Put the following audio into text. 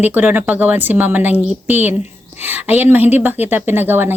Hindi ko daw napagawan si mama ng ngipin. Ayan ma, hindi ba kita pinagawa ng